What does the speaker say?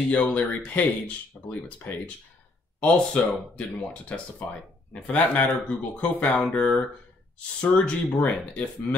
CEO Larry Page, I believe it's Page, also didn't want to testify. And for that matter, Google co-founder Sergey Brin. If